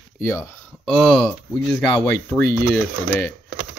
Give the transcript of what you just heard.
Yeah. We just gotta wait 3 years for that.